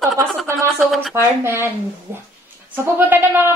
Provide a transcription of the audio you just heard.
Papasok na mga super fireman. So, pupunta na mga